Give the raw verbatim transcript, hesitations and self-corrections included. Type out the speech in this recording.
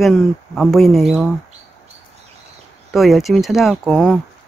안 보이네요. 또 열심히 찾아갖고.